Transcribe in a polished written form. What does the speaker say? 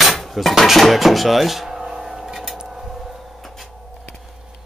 because it gives the exercise.